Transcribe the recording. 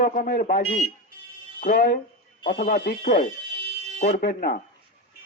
রকমের বাজি ক্রয় অথবা বিক্রয় করবেন না।